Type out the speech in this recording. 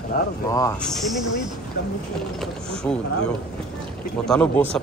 Nossa. Fudeu. Vou botar no bolso.